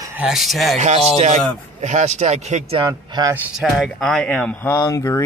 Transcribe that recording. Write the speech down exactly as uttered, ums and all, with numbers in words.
Hashtag, hashtag, all love. Hashtag kickdown. Hashtag I am hungry.